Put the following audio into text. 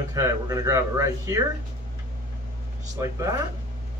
Okay, we're gonna grab it right here, just like that.